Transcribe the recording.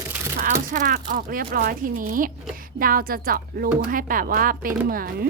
พอเอาฉลากออกเรียบร้อยทีนี้ ดาวจะเจาะรูให้แบบว่าเป็นเหมือน